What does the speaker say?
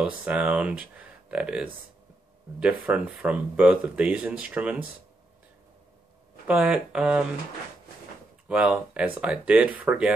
Sound that is different from both of these instruments. But, well, as I did forget